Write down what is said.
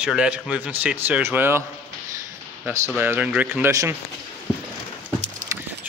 Your electric moving seats there as well. That's the leather in great condition.